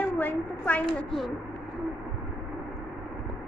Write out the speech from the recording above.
Went to find him.